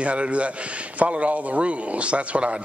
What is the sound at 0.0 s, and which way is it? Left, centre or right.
A man's voice, right.